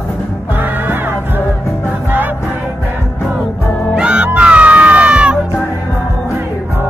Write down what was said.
มาเถอะต้องรักให้เต็มลูกโป่ง หัวใจเราให้พอ